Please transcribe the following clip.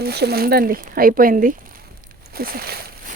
కొంచెం ఉందండి, అయిపోయింది. తీసే.